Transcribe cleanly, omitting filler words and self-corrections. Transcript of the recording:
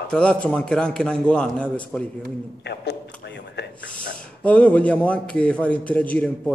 Tra l'altro mancherà anche Nainggolan per squalifica, quindi. E appunto, ma io mi sento. Allora, noi vogliamo anche fare interagire un po'